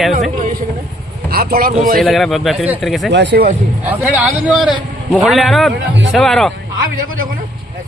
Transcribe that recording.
है वैसे। आप थोड़ा तो सही लग रहा है बहुत बेहतरीन तरीके से। वैसे वैसे मुखड़ले आ रहा हो सब आ रहा हो। आप देखो देखो ना।